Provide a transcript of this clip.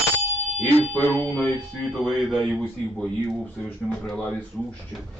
І в Перуна, і в Світовида, і в усіх богів у Всевишньому Триглаві сущих.